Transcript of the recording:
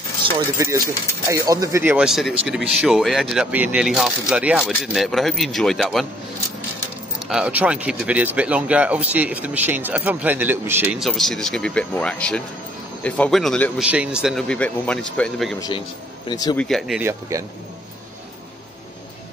Sorry, the video's... Hey, on the video I said it was going to be short. It ended up being nearly half a bloody hour, didn't it? But I hope you enjoyed that one. I'll try and keep the videos a bit longer. Obviously, if I'm playing the little machines, obviously there's going to be a bit more action. If I win on the little machines, then there'll be a bit more money to put in the bigger machines. But until we get nearly up again.